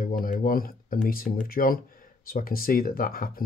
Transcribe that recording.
0101, a meeting with John. So I can see that that happened.